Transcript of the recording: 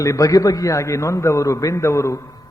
ಬಗೆ ಬಗೆಯಾಗಿ ನೊಂದವರು, ಬೆಂದವರು.